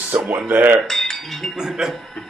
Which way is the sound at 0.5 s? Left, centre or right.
Right.